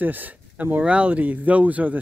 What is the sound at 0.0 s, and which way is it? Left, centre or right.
Speech, right.